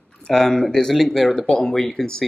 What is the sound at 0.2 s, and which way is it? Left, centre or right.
Speech, centre.